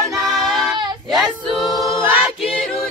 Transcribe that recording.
Yesu akirudi.